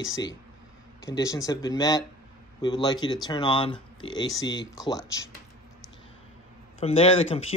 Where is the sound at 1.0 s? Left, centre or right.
Centre.